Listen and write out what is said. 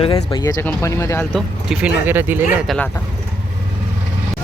तर गाईज, भैयाच्या कंपनीमध्ये आलतो, टिफिन वगैरे दिलेलं आहे त्याला आता.